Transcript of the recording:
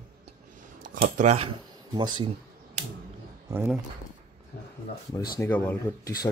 खतरा मसिन होइन। Sneaker भल्टको T shirt.